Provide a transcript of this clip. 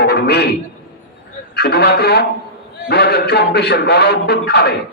কর্মী। শুধুমাত্র 2024-এর গণ অভ্যুত্থানে।